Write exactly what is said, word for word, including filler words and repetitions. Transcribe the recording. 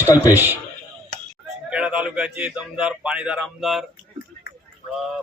कल्पेश. शिंदखेडा तालुक्याचे दमदार पाणीदार आमदार अ,